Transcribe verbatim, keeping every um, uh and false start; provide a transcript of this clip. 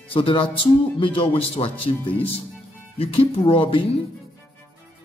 So there are two major ways to achieve this. You keep rubbing.